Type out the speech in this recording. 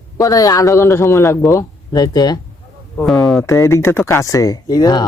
কোথায় আধা ঘন্টা সময় লাগবো যাইতে। ও, তো এদিকটা তো কাছে। হ্যাঁ।